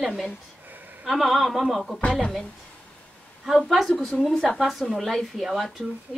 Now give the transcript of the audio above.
Parliament ama wao mama wako parliament, haupaswi kuzungumza personal life ya watu.